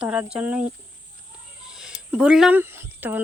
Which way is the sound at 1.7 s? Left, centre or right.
Centre.